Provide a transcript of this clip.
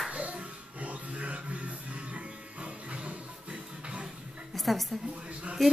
Оставь, оставь.